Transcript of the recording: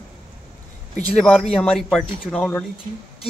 पिछले बार भी हमारी पार्टी चुनाव लड़ी थी।